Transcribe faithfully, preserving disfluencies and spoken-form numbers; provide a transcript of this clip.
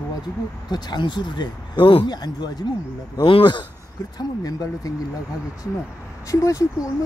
좋아지고 더 장수를 해. 어. 몸이 안 좋아지면 몰라도. 어. 그렇다면 맨발로 댕기려고 하겠지만 신발 신고 얼마나.